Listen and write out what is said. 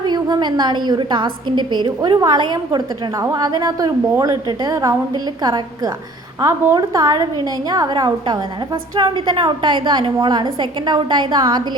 വ്യൂഹം എന്നാണ് ഈ ഒരു ടാസ്കിന്റെ പേര്. ഒരു വളയം കൊടുത്തിട്ടുണ്ടാവും, അതിനകത്തൊരു ബോൾ ഇട്ടിട്ട് റൗണ്ടിൽ കറക്കുക. ആ ബോൾ താഴെ വീണ് കഴിഞ്ഞാൽ അവർ ഔട്ടാവുന്നതാണ്. ഫസ്റ്റ് റൗണ്ടിൽ തന്നെ ഔട്ടായത് അനുമോളാണ്. സെക്കൻഡ് ഔട്ടായത് ആദില.